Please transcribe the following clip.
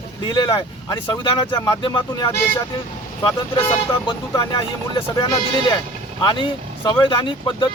लिहिलेलं आहे आणि संविधानाच्या माध्यमातून या देशातील स्वातंत्र्य, समता, बंधुता, न्याय ही मूल्य सगळ्यांना दिलेली आहे आणि संवैधानिक पद्धत.